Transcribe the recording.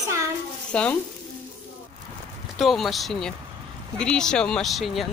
Сам? Сам? Кто в машине? Гриша в машине.